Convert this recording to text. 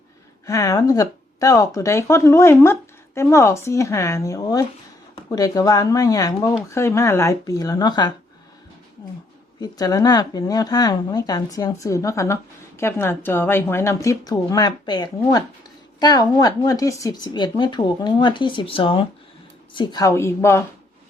หามันก็แต่ออกตัวใดคนรวยหมดแต่มาออก45นี่โอ้ย ผู้ใดก็ว่ามันมาอย่างบ่เคยมาหลายปีแล้วเนาะค่ะ พิจารณาเป็นแนวทางในการเสี่ยงซื้อเนาะค่ะเนาะแคปหน้าจอไว้หวยน้ำทิพย์ถูกมา8งวด9งวดงวดที่10 11ไม่ถูกในงวดที่12สิเข้าอีกบ่